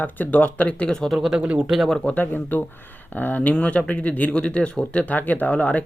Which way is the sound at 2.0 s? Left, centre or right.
Left.